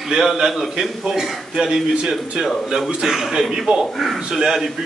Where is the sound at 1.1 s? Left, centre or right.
Centre.